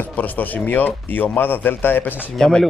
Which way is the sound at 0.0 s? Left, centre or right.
Left.